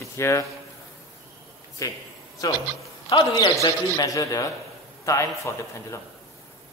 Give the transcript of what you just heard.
Here. Okay, so how do we exactly measure the time for the pendulum?